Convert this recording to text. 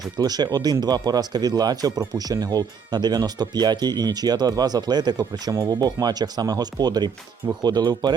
Лише 1-2 поразка від Лаціо, пропущений гол на 95-й і нічия 2-2 з Атлетико, причому в обох матчах саме господарі виходили вперед.